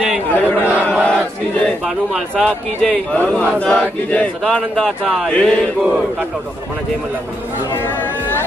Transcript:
बानू म्हाळसा की जय. सदानंदाचा म्हणा जय मल्हार.